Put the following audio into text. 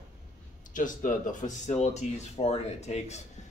Just the facilities for it, and it takes.